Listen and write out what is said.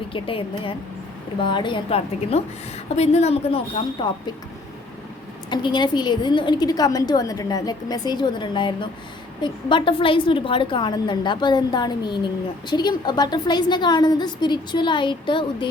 ലഭിക്കട്ടെ എന്ന് ഞാൻ ഒരുപാട് പ്രാർത്ഥിക്കുന്നു. അപ്പോൾ ഇന്ന് നമുക്ക് നോക്കാം ടോപ്പിക്. എനിക്കിങ്ങനെ ഫീൽ ചെയ്തു. ഇന്ന് എനിക്കൊരു കമൻറ്റ് വന്നിട്ടുണ്ടായിരുന്നു, ലൈക്ക് മെസ്സേജ് വന്നിട്ടുണ്ടായിരുന്നു, ലൈക്ക് ബട്ടർഫ്ലൈസിന് ഒരുപാട് കാണുന്നുണ്ട്, അപ്പോൾ അതെന്താണ് മീനിങ്? ശരിക്കും ബട്ടർഫ്ലൈസിനെ കാണുന്നത് സ്പിരിച്വലായിട്ട്.